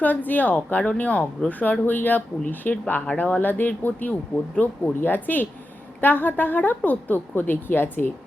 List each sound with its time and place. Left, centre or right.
0.0 s a woman's voice: left
5.0 s a woman's voice: left